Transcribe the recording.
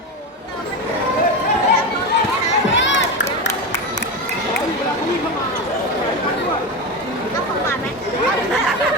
เอาของหวานไหม?